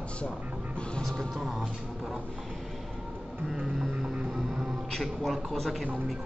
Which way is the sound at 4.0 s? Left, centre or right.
Right.